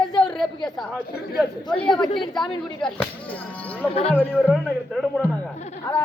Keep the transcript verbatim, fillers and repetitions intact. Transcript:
ஒரு ரேப்பு கேஸா? ஆ, திருட்டு கேஸ். சொல்லியா வக்கீலுக்கு ஜாமீன் கூட்டிட்டு வர. உள்ள போனா வெளிய வர்றோம், நாங்க திருட போறோம் நாங்க. அட.